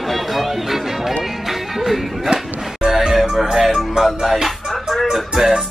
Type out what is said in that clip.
I ever had in my life. The best.